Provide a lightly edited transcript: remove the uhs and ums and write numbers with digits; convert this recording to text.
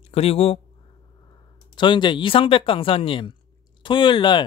그리고 저희 이제 이상백 강사님 토요일 날